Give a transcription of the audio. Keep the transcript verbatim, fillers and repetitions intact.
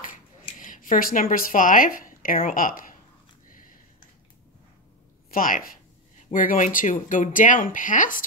First number's five, arrow up. Five. We're going to go down past